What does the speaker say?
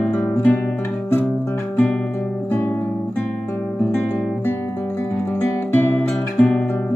(no speech)